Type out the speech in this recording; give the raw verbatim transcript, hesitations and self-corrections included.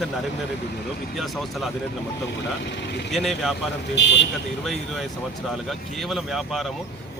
నరేందర్ రెడ్డి ఉన్నారు. విద్యా సంస్థల అధినేతలు మొత్తం కూడా విద్యనే వ్యాపారం చేసుకొని గత ఇరవై ఇరవై ఐదు సంవత్సరాలుగా కేవలం వ్యాపారము.